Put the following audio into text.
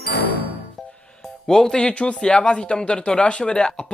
Wow, takže čus, já vás vítám do toho dalšího videa a